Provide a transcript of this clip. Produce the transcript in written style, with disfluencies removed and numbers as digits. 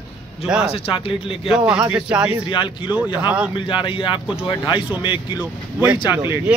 जो वहाँ से चॉकलेट लेके आते हैं 20 रियाल किलो, यहाँ वो मिल जा रही है आपको जो है 250 में 1 किलो, वही चॉकलेट।